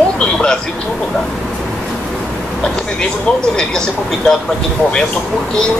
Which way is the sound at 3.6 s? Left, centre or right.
Centre.